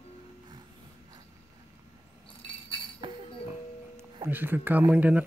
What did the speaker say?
Kasi kagkamang din.